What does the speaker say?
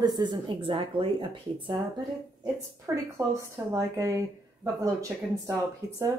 This isn't exactly a pizza, but it's pretty close to like a buffalo chicken style pizza.